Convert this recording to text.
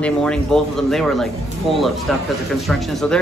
Morning, both of them, they were like full of stuff because of construction. So they're